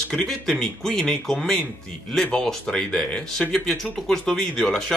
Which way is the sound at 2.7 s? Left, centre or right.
Centre.